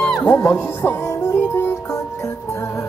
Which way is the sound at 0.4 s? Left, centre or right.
Left.